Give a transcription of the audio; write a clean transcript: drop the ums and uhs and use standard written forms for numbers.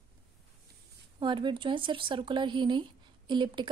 Orbit जो है सिर्फ सर्कुलर ही नहीं, इलिप्टिकल।